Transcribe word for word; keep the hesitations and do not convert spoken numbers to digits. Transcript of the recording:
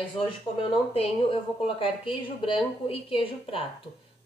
Mas hoje, como eu não tenho, eu vou colocar queijo branco e queijo prato.